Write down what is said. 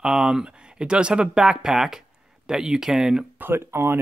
It does have a backpack that you can put on.